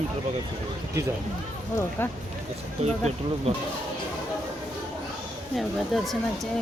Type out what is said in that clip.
Metre बघा किती झालं. हो का? सकाळी पेट्रोलच भर. हे बघा दर्शनाचे.